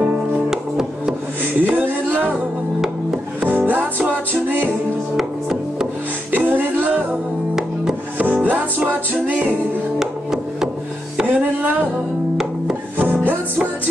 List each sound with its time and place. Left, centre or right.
0.0 s music: centre
1.4 s music: right
3.4 s music: right
5.1 s music: centre
6.3 s music: right
8.5 s music: right
9.9 s music: centre
11.2 s music: right
12.9 s music: right